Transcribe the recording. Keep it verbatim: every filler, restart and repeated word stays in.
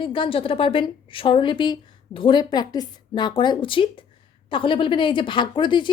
গান যতটা পারবেন স্বরলিপি ধরে প্র্যাকটিস না করাই উচিত। তাহলে বলবেন এই যে ভাগ করে দিয়েছি।